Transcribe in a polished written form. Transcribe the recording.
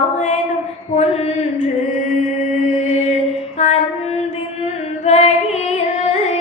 ஒன்று அன்பின் வழியில்.